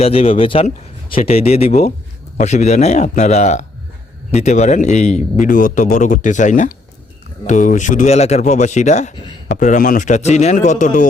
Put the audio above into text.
যেভাবে চান সেটাই দিয়ে দিব, অসুবিধা নেই, আপনারা দিতে পারেন। এই ভিডিও অত বড় করতে চাই না, তো শুধু এলাকার প্রবাসীরা আপনারা মানুষটা চিনেন কতটুকু।